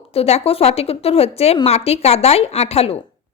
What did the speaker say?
তো দেখো, সঠিক উত্তর হচ্ছে মাটি কাদায় আঠালো।